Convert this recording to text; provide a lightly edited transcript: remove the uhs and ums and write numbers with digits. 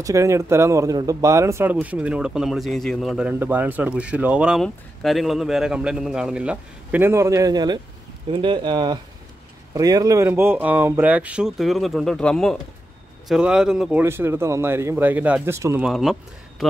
കുറച്ച് കഴിഞ്ഞ് എടുത്ത് തരാമെന്ന് പറഞ്ഞിട്ടുണ്ട്. ബാലൻസ് റാഡ് ബുഷും ഇതിനോടൊപ്പം നമ്മൾ ചേഞ്ച് ചെയ്യുന്നുണ്ട്. രണ്ട് ബാലൻസ് റാഡ് ബുഷ്, ലോവറാമും കാര്യങ്ങളൊന്നും വേറെ കംപ്ലൈന്റ് ഒന്നും കാണുന്നില്ല. പിന്നെയെന്ന് പറഞ്ഞു കഴിഞ്ഞാൽ ഇതിന്റെ റിയറിൽ വരുമ്പോൾ ബ്രേക്ക് ഷൂ തീർന്നിട്ടുണ്ട്. ഡ്രമ്മ് ചെറുതായിട്ടൊന്ന് പോളിഷ് ചെയ്തെടുത്താൽ നന്നായിരിക്കും. ബ്രേക്കിന്റെ അഡ്ജസ്റ്റ് ഒന്ന് മാറണം.